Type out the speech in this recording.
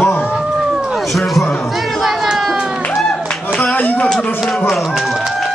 生日快乐！生日快乐！大家一块祝他生日快乐，好不好？